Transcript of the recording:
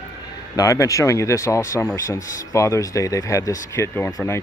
Now, I've been showing you this all summer since Father's Day. They've had this kit going for